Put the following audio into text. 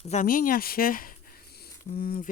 Zamienia się w